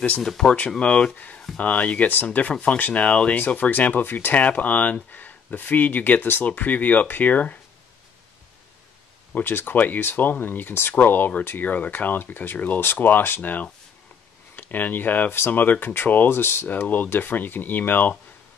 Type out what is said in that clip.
This into portrait mode. You get some different functionality. So for example, if you tap on the feed, you get this little preview up here, which is quite useful, and you can scroll over to your other columns because you're a little squashed now. And you have some other controls. It's a little different. You can email.